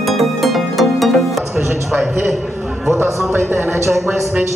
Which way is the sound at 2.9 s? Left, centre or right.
Right.